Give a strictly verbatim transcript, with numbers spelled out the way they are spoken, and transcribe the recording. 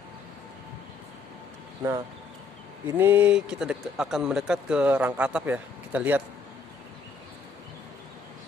Nah, ini kita akan mendekat ke rangka atap ya. Kita lihat.